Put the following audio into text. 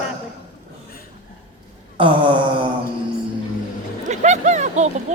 เอ่อ โอ้โห